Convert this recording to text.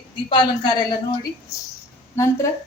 ದೀಪಾಲಂಕಾರ ಎಲ್ಲ ನೋಡಿ ನಂತರ.